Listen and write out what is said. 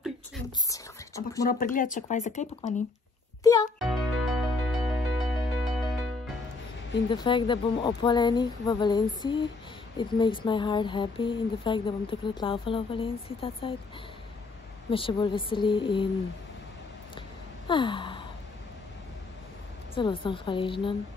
Ampak moram pregledati še kvaj, zakaj pa kva ni. Tija. In the fact, da bom ob 12:30 v Valenciji, it makes my heart happy. In the fact, da bom takrat laufala v Valenciji ta cajt, me še bolj veseli in zelo sem hvaležna.